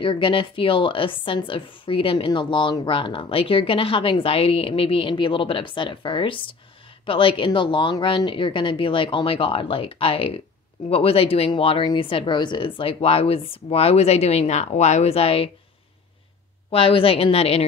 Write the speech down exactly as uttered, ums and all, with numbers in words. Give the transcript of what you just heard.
You're gonna feel a sense of freedom in the long run. Like, you're gonna have anxiety maybe and be a little bit upset at first, but like in the long run, you're gonna be like, oh my God, like I, what was I doing watering these dead roses? Like, why was, why was I doing that? Why was I, why was I in that energy?